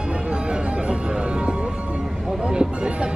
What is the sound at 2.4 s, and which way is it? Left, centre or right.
Speech, right.